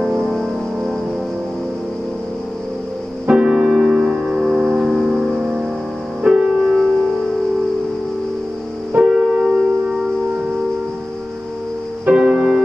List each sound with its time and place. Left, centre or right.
0.0 s music: centre
3.3 s music: centre
8.9 s music: centre
12.1 s music: centre